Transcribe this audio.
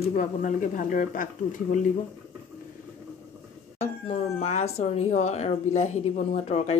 দিব আপোনালোকে ভালদৰে পাকটো উঠিবলৈ দিব। মোৰ মাছ, সৰিয়হ আৰু বিলাহী দি বনোৱা তৰকাৰী।